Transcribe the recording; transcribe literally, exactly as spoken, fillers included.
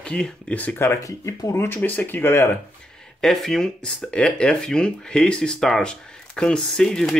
Aqui, esse cara aqui. E por último esse aqui, galera. F um, F um Race Stars. Cansei de ver.